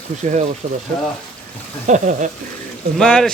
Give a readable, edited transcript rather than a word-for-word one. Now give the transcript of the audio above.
খুশি হয়ে অবশ্য দর্শক। মায়ের।